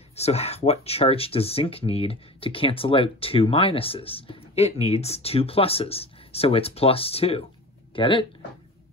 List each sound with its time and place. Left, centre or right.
0.1 s speech: centre